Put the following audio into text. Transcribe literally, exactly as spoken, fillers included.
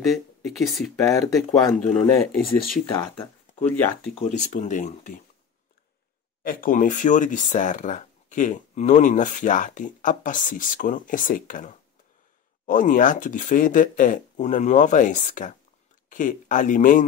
E che si perde quando non è esercitata con gli atti corrispondenti. È come i fiori di serra che, non innaffiati, appassiscono e seccano. Ogni atto di fede è una nuova esca che alimenta.